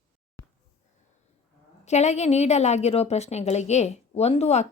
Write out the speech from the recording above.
ಕೆಳಗೆ ನೀಡಲಾಗಿರುವ ಪ್ರಶ್ನೆಗಳಿಗೆ ಒಂದು ವಾಕ್ಯ.